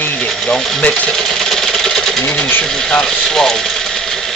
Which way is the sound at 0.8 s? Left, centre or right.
Centre.